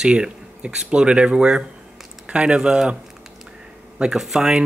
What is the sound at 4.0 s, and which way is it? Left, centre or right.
Speech, centre.